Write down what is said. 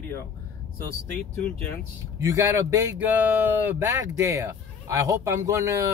Video. So stay tuned, gents. You got a big bag there. I hope I'm gonna.